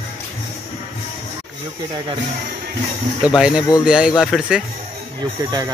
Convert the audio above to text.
UK tag army. तो भाई ने बोल दिया एक बार फिर से। UK tag.